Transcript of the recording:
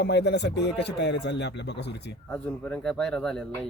मैदानासाठी कशी तयारी चालली आपल्या बकासूरची? अजूनपर्यंत काय पायरा झालेला नाही.